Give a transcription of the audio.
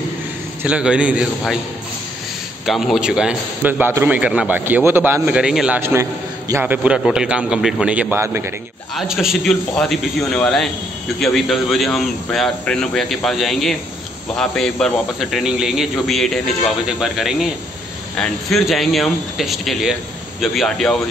चलो कोई नहीं, देखो भाई काम हो चुका है, बस बाथरूम में करना बाकी है, वो तो बाद में करेंगे लास्ट में। यहाँ पे पूरा टोटल काम कंप्लीट होने के बाद में करेंगे। आज का शेड्यूल बहुत ही बिजी होने वाला है क्योंकि अभी 10 बजे हम भैया ट्रेनर भैया के पास जाएंगे, वहाँ पे एक बार वापस से ट्रेनिंग लेंगे, जो भी 8 NH वापस एक बार करेंगे, एंड फिर जाएंगे हम टेस्ट के लिए, जो भी RTO।